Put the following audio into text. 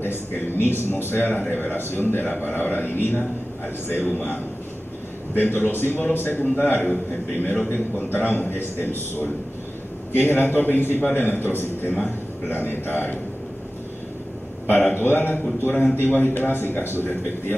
Es que el mismo sea la revelación de la palabra divina al ser humano. Dentro de los símbolos secundarios, el primero que encontramos es el sol, que es el astro principal de nuestro sistema planetario. Para todas las culturas antiguas y clásicas, sus respectivas